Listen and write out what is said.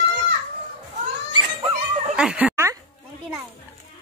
99.